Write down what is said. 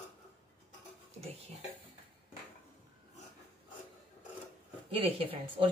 देखिए, ये देखिए फ्रेंड्स, और।